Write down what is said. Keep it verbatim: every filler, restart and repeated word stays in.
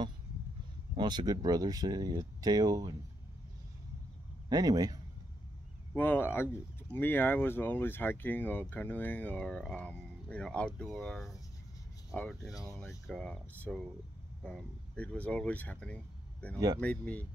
Lots of good brothers, uh, Teo and anyway. Well, I, me, I was always hiking or canoeing or um, you know, outdoor, out, you know, like uh, so. Um, it was always happening. You know, Yeah. made me.